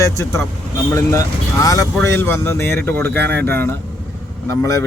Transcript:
ചിത്രം നമ്മളിന്ന് ആലപ്പുഴയിൽ വന്ന് നേരിട്ട് കൊടുക്കാനായിട്ടാണ് നമ്മളെ.